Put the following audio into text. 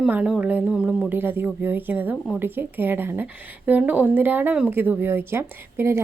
മണമുള്ളതൊന്നും നമ്മൾ മുടിയിലധികം ഉപയോഗിക്കുന്നത് മുടിക്ക് കേടാണ്. ഇതുകൊണ്ട് ഒന്നിരാടം നമുക്കിത് ഉപയോഗിക്കാം. പിന്നെ.